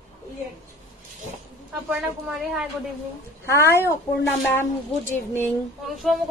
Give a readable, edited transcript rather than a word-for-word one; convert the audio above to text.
Aparna Kumari, hi, good evening. Hi Aparna ma'am, good evening. Anusuma.